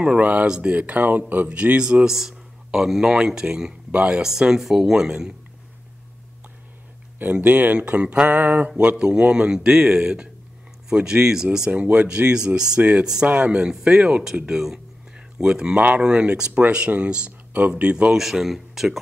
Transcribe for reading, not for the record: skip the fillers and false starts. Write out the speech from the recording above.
Summarize the account of Jesus' anointing by a sinful woman, and then compare what the woman did for Jesus and what Jesus said Simon failed to do with modern expressions of devotion to